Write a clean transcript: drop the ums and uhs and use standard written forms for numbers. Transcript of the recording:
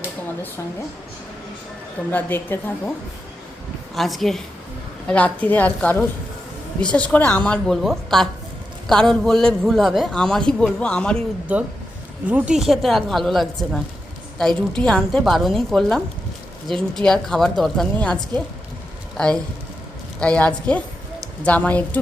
তোমাদের সঙ্গে, তোমরা দেখতে থাকো। আজকে রাত্রিরে আর কারোর, বিশেষ করে আমার বলবো, কারোর বললে ভুল হবে, আমারই বলবো, আমারই উদ্যোগ, রুটি খেতে আর ভালো লাগছে না, তাই রুটি আনতে বারণই করলাম যে রুটি আর খাবার দরকার নেই আজকে। তাই আজকে জামাই একটু।